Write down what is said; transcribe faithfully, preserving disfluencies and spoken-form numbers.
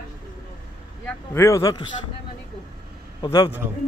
Vi odakle ste? Odavde?